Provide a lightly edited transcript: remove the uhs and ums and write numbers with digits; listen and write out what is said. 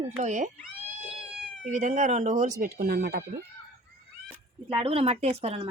ఇంట్లో ఈ విధంగా 2 హోల్స్ పెట్టుకున్నాను అనమాట. అప్పుడు ఇట్లా అడుగున మట్టి వేసుకోవాలన్నమాట.